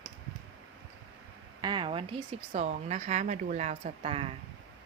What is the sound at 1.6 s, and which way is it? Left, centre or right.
Speech, centre.